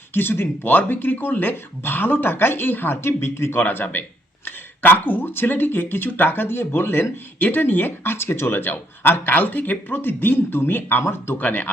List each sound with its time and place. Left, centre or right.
0.1 s speech: left
3.6 s speech: left